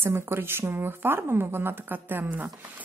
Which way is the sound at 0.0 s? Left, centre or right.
Right.